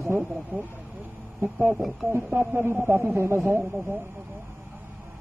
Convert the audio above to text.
से। टिकटॉक में भी काफी फेमस है।